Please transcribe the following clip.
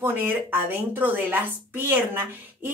Poner adentro de las piernas y